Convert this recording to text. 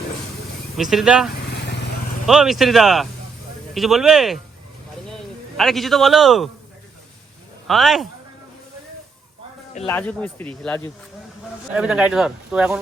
মিস্ত্রিদা, ও মিস্ত্রিদা, কিছু বলবে? আরে কিছু তো বলো। হাই, লাজুক মিস্ত্রি, লাজুক। এই গাড়িটা ধর। তো এখন।